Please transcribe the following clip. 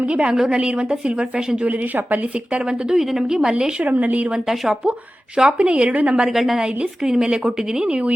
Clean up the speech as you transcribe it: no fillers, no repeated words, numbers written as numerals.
ನಮಗೆ ಬ್ಯಾಂಗ್ಳೂರ್ನಲ್ಲಿ ಇರುವಂಥ silver fashion jewellery ಶಾಪಲ್ಲಿ ಸಿಗ್ತಾ ಇರುವಂಥದ್ದು. ಇದು ನಮಗೆ ಮಲ್ಲೇಶ್ವರಂನಲ್ಲಿ ಇರುವಂಥ ಶಾಪು. ಶಾಪಿನ ಎರಡು ನಂಬರ್ಗಳನ್ನ ನಾನು ಇಲ್ಲಿ ಸ್ಕ್ರೀನ್ ಮೇಲೆ ಕೊಟ್ಟಿದ್ದೀನಿ. ನೀವು.